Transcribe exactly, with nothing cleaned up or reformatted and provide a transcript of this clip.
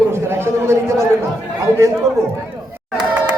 পুরস্কার একসাথে মধ্যে নিতে পারবেন না, আমি হেল্প করবো।